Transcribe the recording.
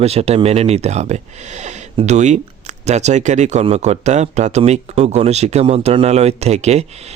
সেটা মেনে নিতে হবে। 2, যাচাইকারী কর্মকর্তা প্রাথমিক ও গণশিক্ষা মন্ত্রণালয় থেকে।